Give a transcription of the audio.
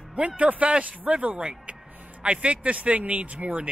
Winterfest RiverRink. I think this thing needs more.